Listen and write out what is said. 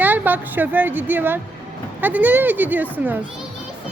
Gel bak, şoför gidiyor bak. Hadi nereye gidiyorsunuz?